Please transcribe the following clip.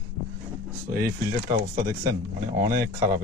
So এই ফিল্টারটা অবস্থা দেখছেন, মানে অনেক খারাপ।